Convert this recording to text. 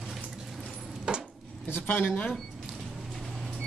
Is the phone in there?